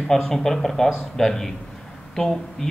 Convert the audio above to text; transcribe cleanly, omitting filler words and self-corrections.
सिफारिशों पर प्रकाश डालिए। तो।